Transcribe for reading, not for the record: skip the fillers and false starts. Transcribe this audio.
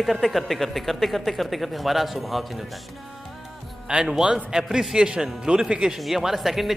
करते करते करते करते करते करते करते हमारा स्वभाव चेंज होता है। And once appreciation, glorification, ये हमारा सेकंड।